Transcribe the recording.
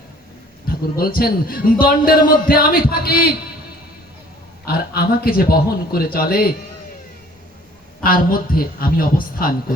ঠাকুর বলছেন, দণ্ডের মধ্যে আমি থাকি, আর আমাকে যে বহন করে চলে তার মধ্যে আমি অবস্থান করি।